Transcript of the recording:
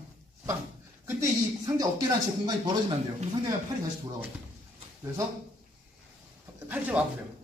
빵. 그때 이 상대 어깨랑 제 공간이 벌어지면 안 돼요. 그럼 상대방 팔이 다시 돌아와요. 그래서 팔이 좀 와보세요.